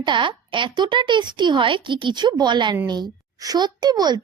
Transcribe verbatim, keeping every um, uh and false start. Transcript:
এতটা টেস্টি হয় কি কিছু বলার নেই। সত্যি বলতে।